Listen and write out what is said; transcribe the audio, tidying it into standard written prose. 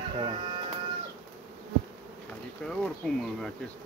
Da. Adică oricum acest